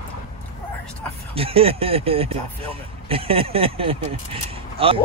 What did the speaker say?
All right, stop filming. Stop filming.